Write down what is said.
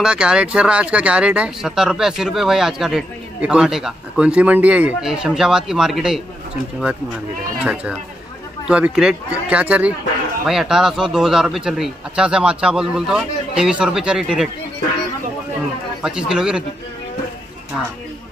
का क्या रेट चल रहा है आज का, क्या रेट है? 70 रुपये 80 रुपये भाई आज का रेट ये टमाटे का। कौन सी मंडी है ये? ये शमशाबाद की मार्केट है। शमशाबाद की मार्केट है। अच्छा, तो अभी क्रेट क्या चल रही? भाई 1800 2000 रुपये चल रही। अच्छा से हम अच्छा बोल तो 2300 रुपये चल रही रेट। 25 किलो की रहती। हाँ।